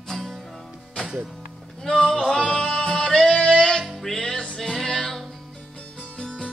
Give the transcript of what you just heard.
That's it. No heartache pressing.